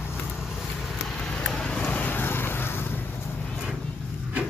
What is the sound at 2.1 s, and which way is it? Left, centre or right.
Vehicle, left.